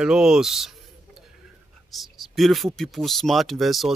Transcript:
Hello, beautiful people, smart investors.